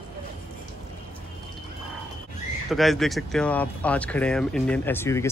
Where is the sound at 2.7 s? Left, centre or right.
Centre.